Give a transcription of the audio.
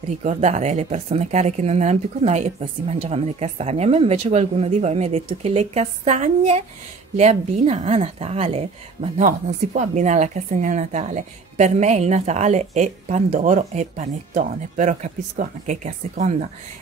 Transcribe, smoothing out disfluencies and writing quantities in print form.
Ricordare le persone care che non erano più con noi e poi si mangiavano le castagne. Ma invece qualcuno di voi mi ha detto che le castagne le abbina a Natale. Ma no, non si può abbinare la castagna a Natale. Per me il Natale è pandoro e panettone, però capisco anche che a seconda